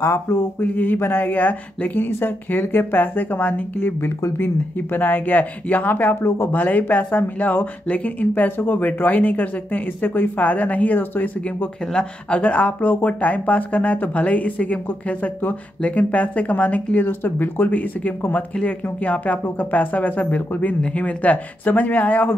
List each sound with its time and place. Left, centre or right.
0.0 s speech: left
0.6 s speech: left
2.0 s speech: left
2.5 s speech: left
11.9 s speech: left
15.8 s speech: left